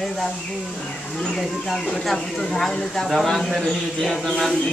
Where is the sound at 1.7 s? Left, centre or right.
Centre.